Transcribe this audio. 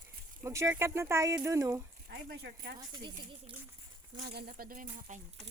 Mag-shortcut na tayo dun, oh. Ay, may shortcut? Oh, sige. Mga ganda pa doon, may mga pine tree.